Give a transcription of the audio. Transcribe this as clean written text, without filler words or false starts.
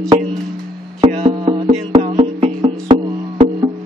徛伫东平山。